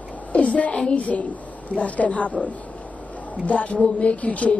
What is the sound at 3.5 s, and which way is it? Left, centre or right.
A woman's voice, left.